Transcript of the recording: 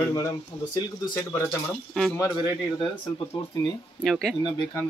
Madam, ಒಂದು silk set ಬರುತ್ತೆ madam. ಸುಮಾರು ವೆರೈಟಿ ಇರ್ತದೆ, ಸ್ವಲ್ಪ ತೋರಿಸ್ತೀನಿ. ಇನ್ನ ಬೇಕಂದ್ರೆ.